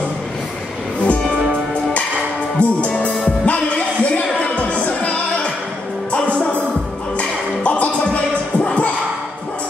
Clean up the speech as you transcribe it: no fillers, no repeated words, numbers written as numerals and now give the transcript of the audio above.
Good. Now you hear the voice.